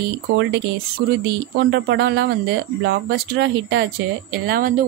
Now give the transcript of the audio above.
Gold case, குருதி போன்ற படம்லாம் வந்து பிளாக் பஸ்டராக ஹிட் ஆச்சு. எல்லாம் வந்து.